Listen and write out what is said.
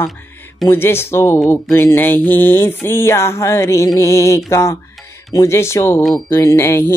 मुझे शोक नहीं सिया हरने का, मुझे शोक नहीं।